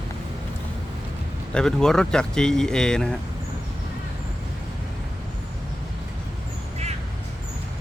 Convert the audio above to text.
แต่เป็นหัวรถจาก GEA นะฮะ